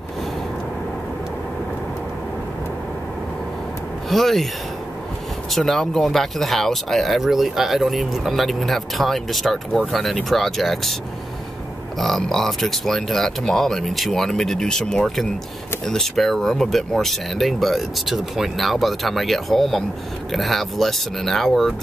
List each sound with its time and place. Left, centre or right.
4.1 s speech: centre
5.5 s speech: centre
12.0 s speech: centre